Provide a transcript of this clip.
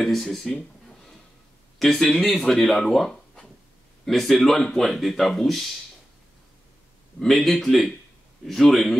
Dit ceci, que ce livre de la loi ne s'éloigne point de ta bouche, médite-les jour et nuit.